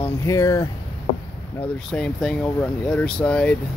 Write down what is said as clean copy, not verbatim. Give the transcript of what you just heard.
Along here, another same thing over on the other side.